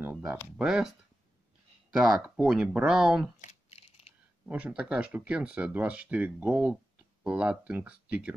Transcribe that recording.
Да, Best. Так, Pony Brown. В общем, такая штукенция. 24 Gold Plating Sticker.